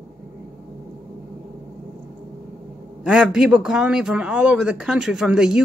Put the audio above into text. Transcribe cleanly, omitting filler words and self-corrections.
I have people calling me from all over the country, from the